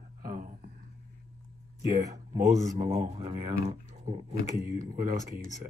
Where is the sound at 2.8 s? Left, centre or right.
Right.